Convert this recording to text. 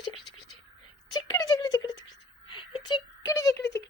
ചിക്കിടി ചിക്കിടി ചിക്കിടി ചിക്കിടി ചിക്കിടി ചിക്കിടി.